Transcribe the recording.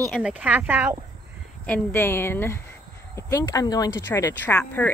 And the calf out, and then I think I'm going to try to trap her.